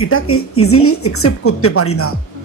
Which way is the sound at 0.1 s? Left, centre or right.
Left.